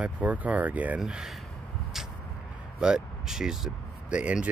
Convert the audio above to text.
My poor car again. But the engine.